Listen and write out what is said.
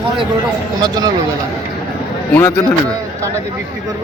আমার এগুলোটা ওনার জন্য লোক। ওনার জন্য নেবে। চাঁদাতে বিক্রি করবো।